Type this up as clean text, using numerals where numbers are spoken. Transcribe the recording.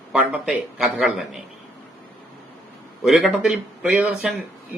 പണ്ടത്തെ കഥകൾ തന്നെ. ഒരു ഘട്ടത്തിൽ പ്രിയദർശൻ